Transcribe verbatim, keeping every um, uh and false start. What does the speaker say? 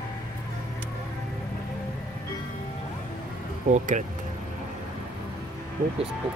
Pokret. Hokus pokus.